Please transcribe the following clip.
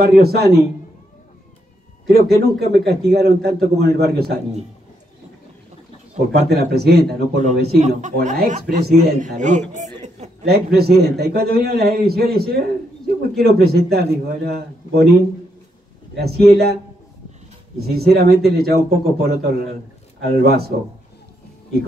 Barrio Sani. Creo que nunca me castigaron tanto como en el barrio Sani. Por parte de la presidenta, no por los vecinos, o la expresidenta, ¿no? La expresidenta. Y cuando vinieron las elecciones, yo me quiero presentar, dijo, era Bonín, Graciela, y sinceramente le echaba un poco por otro al vaso. Y